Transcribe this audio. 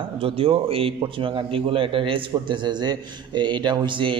যদিও এই পশ্চিমা কান্ট্রিগুলো এটা রেজ করতেছে যে এটা হইছে।